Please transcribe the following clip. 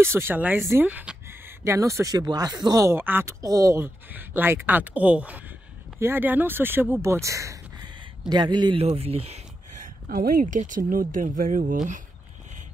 Socializing, they are not sociable at all, at all, like at all. Yeah, they are not sociable, but they are really lovely. And when you get to know them very well,